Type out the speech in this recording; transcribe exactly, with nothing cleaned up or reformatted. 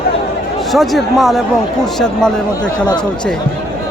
সজীব মাল এবং খুরশেদ মালের মধ্যে খেলা চলছে।